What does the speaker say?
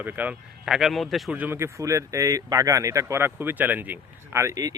কারণ ঢাকার মধ্যে সূর্যমুখী ফুলের এই বাগান এটা করা খুবই চ্যালেঞ্জিং। আর এই